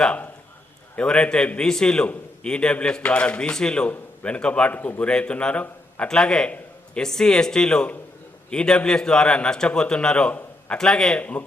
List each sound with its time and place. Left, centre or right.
0.0 s a man's voice: left